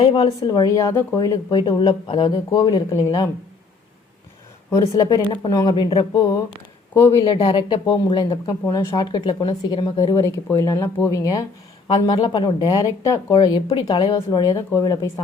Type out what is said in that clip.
தலைவாசல் வழியாக தான் கோயிலுக்கு போயிட்டு உள்ள, அதாவது கோவில் இருக்கு இல்லைங்களா, ஒரு சில பேர் என்ன பண்ணுவாங்க அப்படின்றப்போ கோவிலில் டைரெக்டாக போக முடியல, இந்த பக்கம் போனால் ஷார்ட்கட்டில் போனால் சீக்கிரமாக கருவறைக்கு போயிடலாம்லாம் போவீங்க. அது மாதிரிலாம் பண்ணுவோம். டேரெக்டாக எப்படி தலைவாசல் வழியாக தான் கோவிலை போய்.